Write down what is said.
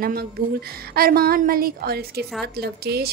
मकबूल अरमान मलिक और इसके साथ लवकेश।